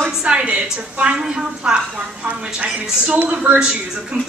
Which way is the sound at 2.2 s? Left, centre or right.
Right.